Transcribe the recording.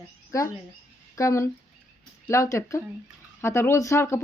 का? का म्हण लावतात का आता रोज सारखं?